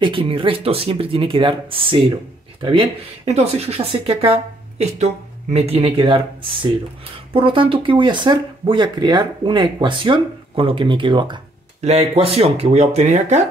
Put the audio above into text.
Es que mi resto siempre tiene que dar 0. ¿Está bien? Entonces yo ya sé que acá esto me tiene que dar 0. Por lo tanto, ¿qué voy a hacer? Voy a crear una ecuación con lo que me quedó acá. La ecuación que voy a obtener acá